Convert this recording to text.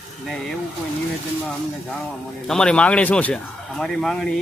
ને એવું કોઈ નિવેદનમાં અમને જાણવા મળેલું. તમારી માંગણી શું છે? અમારી માંગણી.